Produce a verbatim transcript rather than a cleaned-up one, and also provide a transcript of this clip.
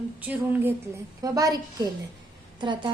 चिरून घेतले किंवा बारीक केले. तर आता.